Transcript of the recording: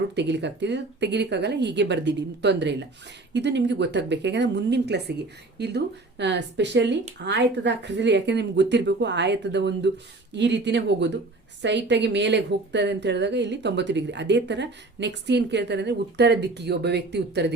ತೆಗಿಲಿಕ್ಕಾಗ್ತಿದೆ, ತೆಗಿಲಿಕ್ಕಾಗಲ್ಲ, ಹೀಗೆ ಬರ್ದಿಡಿ, ತೊಂದರೆ ಇಲ್ಲ. ಇದು ನಿಮಗೆ ಗೊತ್ತಾಗಬೇಕು, ಯಾಕಂದರೆ ಮುಂದಿನ ಕ್ಲಾಸಿಗೆ ಇದು ಸ್ಪೆಷಲಿ ಆಯತದ ಆಕೃತಿಯಲ್ಲಿ, ಯಾಕೆಂದರೆ ನಿಮ್ಗೆ ಗೊತ್ತಿರಬೇಕು ಆಯತದ ಒಂದು ಈ ರೀತಿನೇ ಹೋಗೋದು, ಸ್ಟ್ರೈಟಾಗಿ ಮೇಲೆ ಹೋಗ್ತಾರೆ ಅಂತ ಹೇಳಿದಾಗ ಇಲ್ಲಿ 90 ಡಿಗ್ರಿ. ಅದೇ ಥರ ನೆಕ್ಸ್ಟ್ ಏನು ಕೇಳ್ತಾರೆ ಅಂದರೆ ಉತ್ತರ ದಿಕ್ಕಿಗೆ ಒಬ್ಬ ವ್ಯಕ್ತಿ ಉತ್ತರ.